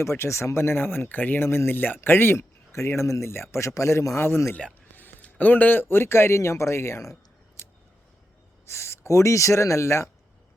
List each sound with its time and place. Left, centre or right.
0.0 s speech: left
1.5 s speech: left
2.7 s speech: left
3.8 s speech: left
4.9 s speech: left
8.7 s speech: left